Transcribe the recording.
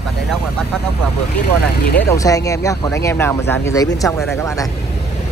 Và cái ốc là bắt phát ốc là vừa khít luôn này, nhìn hết đầu xe anh em nhá. Còn anh em nào mà dán cái giấy bên trong này này các bạn này.